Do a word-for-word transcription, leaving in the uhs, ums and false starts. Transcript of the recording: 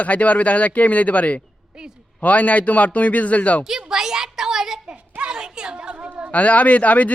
খাইতে পারবে, দেখা যাক কে মিলাইতে পারে। হয় নাই তোমার, তুমি পিছিয়ে চলে যাও। কি ভাই একটা হয় রে। আরে আবিদ, আবিদ।